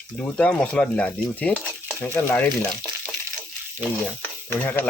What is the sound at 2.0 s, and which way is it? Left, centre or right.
Speech, left.